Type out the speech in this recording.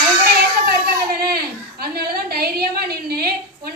அவங்க கூட ஏசப்பா இருக்காங்க தானே, அதனாலதான் தைரியமா நின்னு.